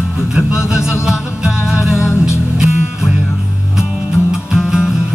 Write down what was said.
Remember, there's a lot of bad and beware.